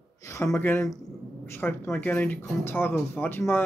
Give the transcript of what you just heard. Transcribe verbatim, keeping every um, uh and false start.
Schreibt mal gerne, schreibt mal gerne in die Kommentare, wart ihr mal